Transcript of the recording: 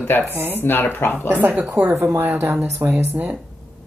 That's not a problem. That's like a quarter of a mile down this way, isn't it?